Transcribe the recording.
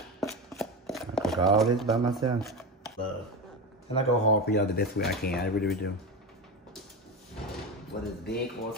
I cook all this by myself. Love. And I go hard for y'all the best way I can. I really, really do. Whether it's big or